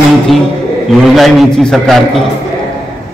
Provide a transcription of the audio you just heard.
नहीं थी, योजनाएं नहीं थी सरकार की।